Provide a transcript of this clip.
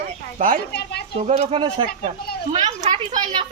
ভাই তোদের ওখানে শেখা। মাছ ঘাটি চলে।